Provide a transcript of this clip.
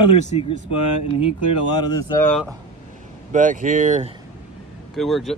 Another secret spot, and he cleared a lot of this out back here. Good work.